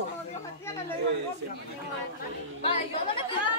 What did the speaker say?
Vaya, yo no me.